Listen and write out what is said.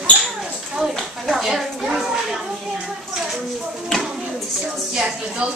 Yes, but those.